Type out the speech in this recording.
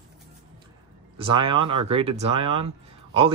Zion, our graded Zion. All